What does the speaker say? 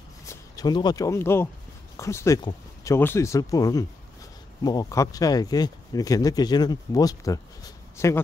정도가 좀 더 클 수도 있고 적을 수 있을 뿐, 뭐 각자에게 이렇게 느껴지는 모습들, 생각.